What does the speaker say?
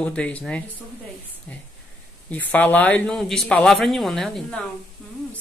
Surdez, né? De surdez. É. E falar, ele não diz palavra nenhuma, né, Aline? Não.